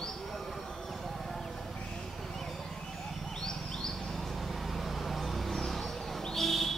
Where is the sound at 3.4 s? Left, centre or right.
Centre.